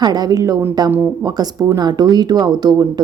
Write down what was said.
హడావిడిలో ఉంటాము, ఒక స్పూన్ అటు ఇటు అవుతూ ఉంటుంది.